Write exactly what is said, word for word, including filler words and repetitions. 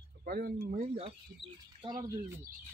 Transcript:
বাড়ি মেয়ে যাক। তার।